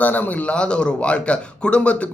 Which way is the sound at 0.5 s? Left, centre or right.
Left.